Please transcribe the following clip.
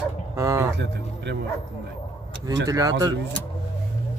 Вентилятор прямо мындай. Вентилятор. Азыр.